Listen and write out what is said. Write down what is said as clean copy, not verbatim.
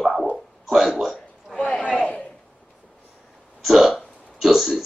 把握？会还是不会？会。这就是。